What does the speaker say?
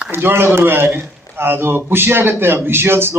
ನಿಜವಾಗ್ಲೂ ಗುರುವೆ, ಅದು ಖುಷಿ ಆಗುತ್ತೆ ಆ ವಿಜುವಲ್ಸ್.